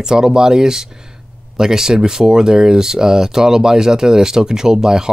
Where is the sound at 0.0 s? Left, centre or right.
Centre.